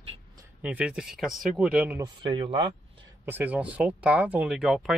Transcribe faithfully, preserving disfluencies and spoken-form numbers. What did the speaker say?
Em vez de ficar segurando no freio lá, vocês vão soltar, vão ligar o painel.